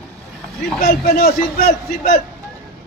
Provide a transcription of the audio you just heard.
Seat belt pe no, seat belt, seat belt.